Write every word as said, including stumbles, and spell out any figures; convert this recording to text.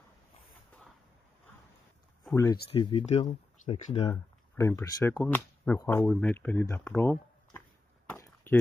Full έιτς ντι βίντεο στα εξήντα frame per second με Huawei Mate πενήντα Pro. Και